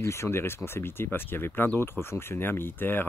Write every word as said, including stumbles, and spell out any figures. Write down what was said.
Dilution des responsabilités parce qu'il y avait plein d'autres fonctionnaires militaires.